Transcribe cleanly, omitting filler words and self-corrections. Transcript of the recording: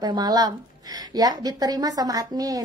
Malam. Ya, diterima sama admin.